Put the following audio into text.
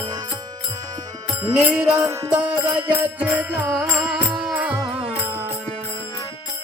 નિરંતર યજ ધ્યાન.